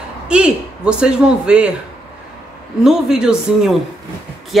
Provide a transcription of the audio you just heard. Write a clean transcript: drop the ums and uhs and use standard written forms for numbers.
E vocês vão ver no videozinho que